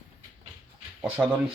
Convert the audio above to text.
অসাধারণ।